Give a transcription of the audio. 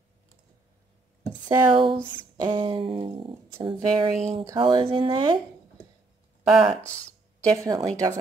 cells and some varying colours in there, but definitely doesn't